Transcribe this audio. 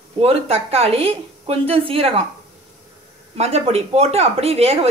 ஒரு தக்காளி, கொஞ்சம் சீரகம், மஞ்சப்பொடி போட்டு அப்படியே வேக.